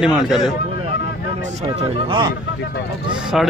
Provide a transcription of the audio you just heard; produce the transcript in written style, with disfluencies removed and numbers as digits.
Demand कर रहे हो? 7।